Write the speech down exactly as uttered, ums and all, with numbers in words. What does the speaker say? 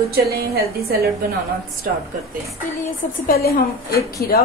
तो चलें healthy salad बनाना start करते हैं। इसके लिए सबसे पहले हम एक खीरा।